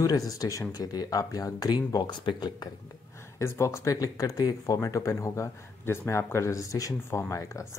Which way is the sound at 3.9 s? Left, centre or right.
Left.